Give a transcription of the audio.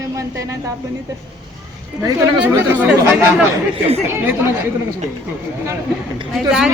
म्हणताय ना, तर आपण इथं. नाही, इथं नका सोडू, इथं नका सोडू. नाही, इथं नका सोडू. नाही.